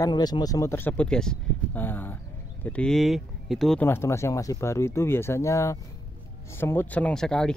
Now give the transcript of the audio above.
Oleh semut-semut tersebut guys. Nah, jadi itu tunas-tunas yang masih baru itu biasanya semut senang sekali.